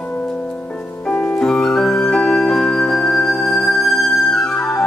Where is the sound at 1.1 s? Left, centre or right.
Left.